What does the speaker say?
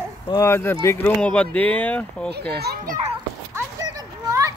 Oh, the big room over there. Okay. Under the garage.